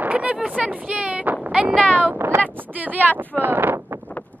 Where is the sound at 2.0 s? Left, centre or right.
Right.